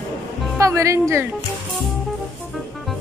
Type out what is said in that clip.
Power Ranger.